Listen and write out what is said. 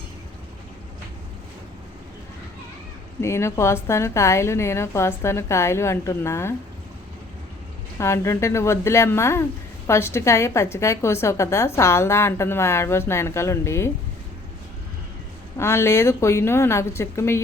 నేను కోస్తాను కాయలు, నేను కోస్తాను కాయలు అంటున్నా. అంటుంటే నువ్వు వద్దులే అమ్మా, ఫస్ట్ కాయ పచ్చికాయ కోసావు కదా సాలదా అంటుంది మా ఆడపడుచు నా వెనకాలండి. లేదు కొయ్యను, నాకు చిక్కమియ్యి.